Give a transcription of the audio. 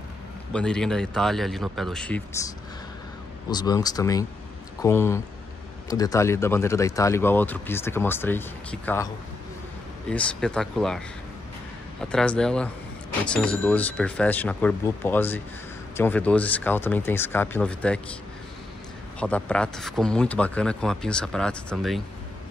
Bandeirinha da Itália ali no pedal shifts. Os bancos também com o detalhe da bandeira da Itália, igual a outra pista que eu mostrei. Que carro espetacular. Atrás dela, 812 Superfast na cor Blue Pose, que é um V12. Esse carro também tem escape Novitec. Roda prata, ficou muito bacana com a pinça prata também.